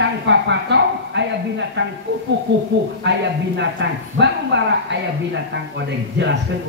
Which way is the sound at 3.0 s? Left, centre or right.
Right.